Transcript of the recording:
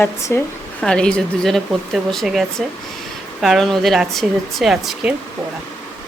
যাচ্ছে। আর এই যে দুজনে পড়তে বসে গেছে, কারণ ওদের আছে হচ্ছে আজকের পড়া।